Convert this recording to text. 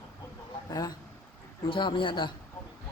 ไปปะ หนูชอบไม่ใช่เหรอ?